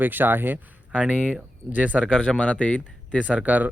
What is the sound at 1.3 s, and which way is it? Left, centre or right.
Speech, right.